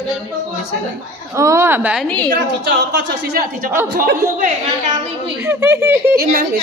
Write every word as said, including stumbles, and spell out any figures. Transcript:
Oh, Mbak Ani. Kira dicokot sosisnya dicokot mbokmu kowe ngakali kuwi. Iki mah.